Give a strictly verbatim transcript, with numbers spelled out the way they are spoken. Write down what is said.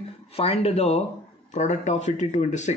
Find the product of fifty-two into six.